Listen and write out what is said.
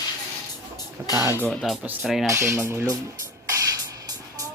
Katago. Tapos try natin maghulog.